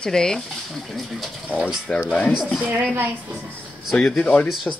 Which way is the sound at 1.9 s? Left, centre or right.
Left.